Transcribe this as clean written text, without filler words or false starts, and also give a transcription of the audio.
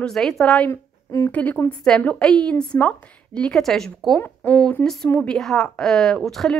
زعتره، يمكن لكم تستعملوا اي نسمه اللي كتعجبكم وتنسموا بها وتخلوا.